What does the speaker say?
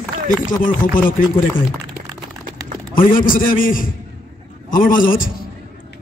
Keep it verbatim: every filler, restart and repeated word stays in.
Cricket ক্লাবৰ সম্পাদক ৰিংকু ডেকাই। আৰু ইয়াৰ পিছতে আমি আমাৰ মাজত।